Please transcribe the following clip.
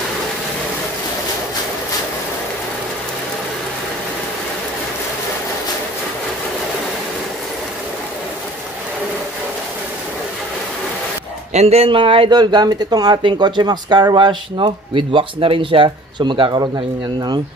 And then mga idol, gamit itong ating Kotse Max Car Wash, no? With wax na rin siya. So magkakaroon na rin yan ng